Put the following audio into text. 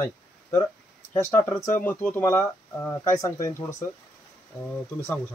नाही. तर ह्या स्टार्टरचं महत्त्व तुम्हाला काय सांगता येईल थोडंसं तुम्ही सांगू शकता.